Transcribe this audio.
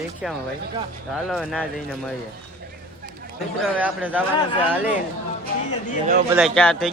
રિક્ષામાં ભાઈ. તો હાલો, ના જઈને મળીએ. મિત્રો, હવે આપણે જવાનું છે હાલીને. જો બધા ક્યાં થઈ.